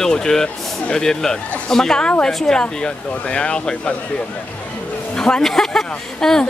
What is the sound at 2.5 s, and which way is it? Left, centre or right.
Speech, centre.